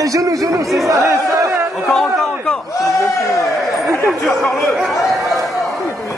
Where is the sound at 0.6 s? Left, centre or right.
Centre.